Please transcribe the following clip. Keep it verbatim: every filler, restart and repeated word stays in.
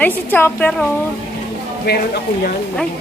Ay, si Chopper, oh. Meron ako niyan. Ay.